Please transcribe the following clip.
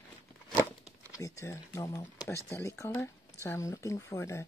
With the normal pastel color. So I'm looking for the